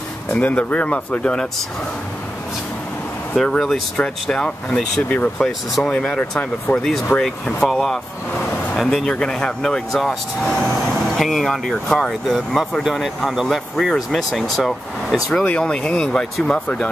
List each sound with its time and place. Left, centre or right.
0.3 s speech: left
3.4 s speech: centre
15.4 s speech: centre